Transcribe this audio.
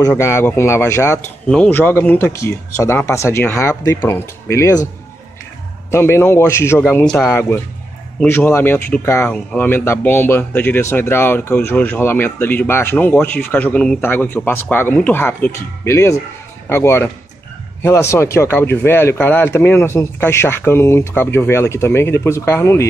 Jogar água com lava-jato, não joga muito aqui, só dá uma passadinha rápida e pronto, beleza? Também não gosto de jogar muita água nos rolamentos do carro, rolamento da bomba, da direção hidráulica, os rolamentos dali de baixo. Não gosto de ficar jogando muita água aqui, eu passo com a água muito rápido aqui, beleza? Agora, em relação aqui, ó, cabo de vela, caralho, também nós vamos ficar encharcando muito o cabo de vela aqui também, que depois o carro não liga.